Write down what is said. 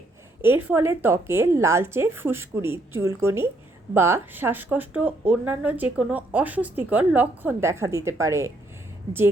এর ফলে ত্বকে লালচে ফুসকুড়ি, চুলকনি বা শ্বাসকষ্ট, অন্যান্য যে কোনো অস্বস্তিকর লক্ষণ দেখা দিতে পারে। যে।